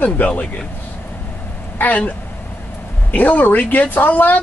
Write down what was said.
delegates, and Hillary gets 11.